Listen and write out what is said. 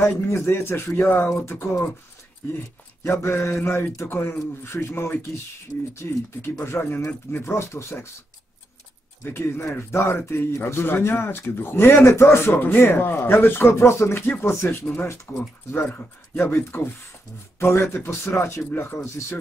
Навіть мені здається, що я от тако, я би навіть тако щось мав якісь такі бажання, не просто секс. Такий, знаєш, вдарити її. Та до посрати. женячки доходить. Ні, не то що, ні. Я би тако просто не хотів класично, знаєш, тако зверху. Я би тако впалити по срачі, бляха, зі всього.